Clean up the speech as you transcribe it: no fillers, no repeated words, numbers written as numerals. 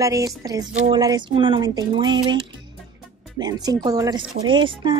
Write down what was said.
$3, $1.99. Vean, $5 por esta.